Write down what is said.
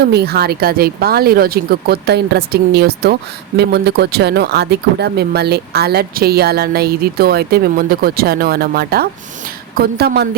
మీ హారిక జైపాల్. ఈరోజు ఇంకో కొత్త ఇంట్రెస్టింగ్ న్యూస్తో మీ ముందుకు వచ్చాను. అది కూడా మిమ్మల్ని అలర్ట్ చేయాలన్న ఇదితో అయితే మీ ముందుకు వచ్చాను అన్నమాట. కొంతమంది